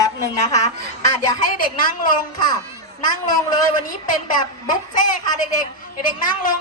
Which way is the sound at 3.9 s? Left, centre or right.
Left.